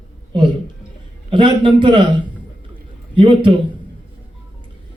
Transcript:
ಹೋದರು. ಅದಾದ ನಂತರ ಇವತ್ತು.